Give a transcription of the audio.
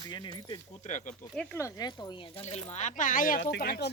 એની રીતે જ કૂતર્યા કરતો હતો. એકલો જ રહેતો અહીંયા જંગલમાં. આપા આયા કોક આટો.